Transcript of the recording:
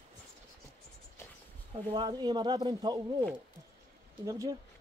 حالا دوباره از این مره بریم تا اورو. اینو بجه.